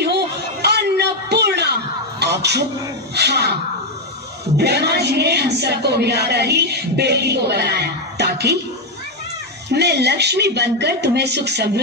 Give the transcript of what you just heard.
हूँ अन्नपूर्णा। आप सब? हाँ, ब्रह्मा जी ने हम सबको मिलाकर ही बेटी को बनाया, ताकि मैं लक्ष्मी बनकर तुम्हें सुख समृद्धि।